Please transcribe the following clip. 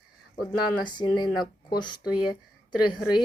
Одна насінина коштує 3 гривні.